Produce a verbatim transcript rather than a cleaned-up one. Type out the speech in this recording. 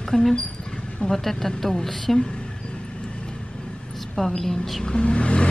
Вот это тулси с павлинчиком.